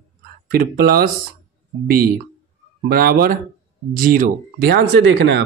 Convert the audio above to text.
फिर plus B बराबर 0। ध्यान से देखना है।